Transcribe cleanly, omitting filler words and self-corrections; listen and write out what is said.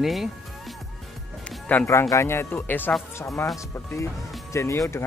Ini dan rangkanya itu ESAF sama seperti Genio dengan.